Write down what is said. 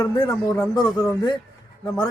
வந்து நம்ம ஒரு நண்பர் ஒருத்தர் வந்து இந்த மர.